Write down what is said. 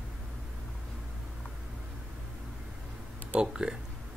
Okay.